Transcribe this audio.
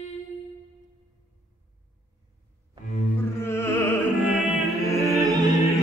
Re.